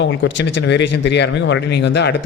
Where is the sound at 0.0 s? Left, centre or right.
Left.